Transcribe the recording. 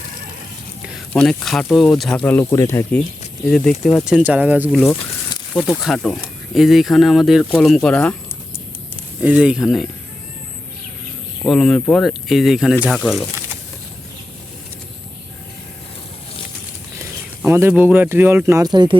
অনেক খাটো ও ঝাঁকড়ালো করে থাকি। এই যে দেখতে পাচ্ছেন চারা গাছগুলো কত খাটো। এই যে এখানে আমাদের কলম করা, এই যে এখানে কলমের পর এই যে এখানে ঝাঁকড়ালো। আমাদের বগুড়া ট্রিওয়াল্ড নার্সারি থেকে।